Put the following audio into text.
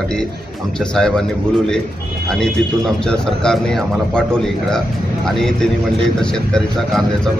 आमच्या साहेबांनी बोलवले आणि तिथून आमच्या सरकारने आम्हाला पाठवले इकडं आणि त्यांनी म्हणले का शेतकरीचा कांद्याचा.